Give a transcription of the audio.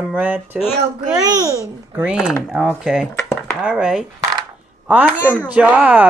Red too? And green. Green, okay. All right. Awesome job.